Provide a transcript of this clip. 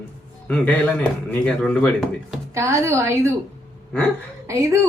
ఇంకా ఇలా నేను నీకే 2 పడింది. కాదు, 5. ఆ? 5.